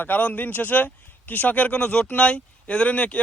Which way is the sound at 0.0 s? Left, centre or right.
Left.